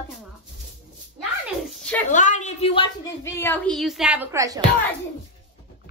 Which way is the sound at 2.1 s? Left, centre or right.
Left.